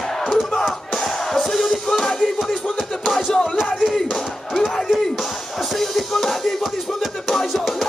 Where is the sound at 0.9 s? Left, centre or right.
Centre.